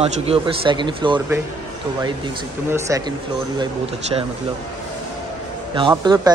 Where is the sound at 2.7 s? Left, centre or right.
Centre.